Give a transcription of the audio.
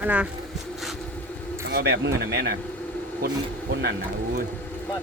นะ ต้องเอาแบบมือนะแม่น่ะ คนนั่นนะอุ้ย